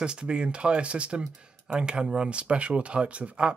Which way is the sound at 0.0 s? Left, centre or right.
Right.